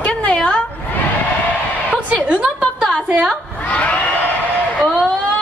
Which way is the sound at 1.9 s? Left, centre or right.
Right.